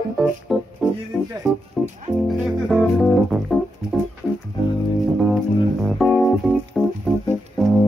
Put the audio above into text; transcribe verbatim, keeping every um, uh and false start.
Yerinde.